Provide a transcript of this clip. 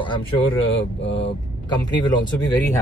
I'm sure company will also be very happy.